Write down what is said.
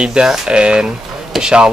Ciidda insha.